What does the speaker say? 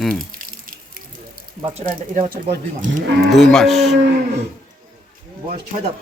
বাচ্চারা, এটা বাচ্চার বয়স 2 মাস। 2 মাস। বয়স 6 দাঁত।